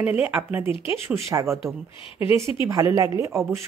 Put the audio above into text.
চ্যানেলে আপনাদেরকে সুস্বাগতম। রেসিপি ভালো লাগলে অবশ্যই।